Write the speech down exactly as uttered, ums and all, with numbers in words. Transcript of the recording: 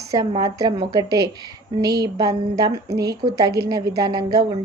మాత్రం ఒకటే, నీ బంధం నీకు తగిన విధానంగా ఉండాలి.